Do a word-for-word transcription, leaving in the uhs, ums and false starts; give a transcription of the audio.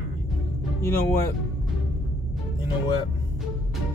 You know what? You know what?